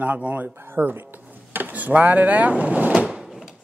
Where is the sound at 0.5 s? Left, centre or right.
Right.